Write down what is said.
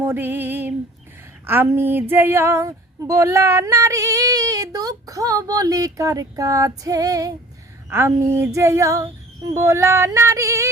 মরি। আমি যে বোলা নারী, দুঃখ বলি কার কাছে? আমি যে বোলা নারী।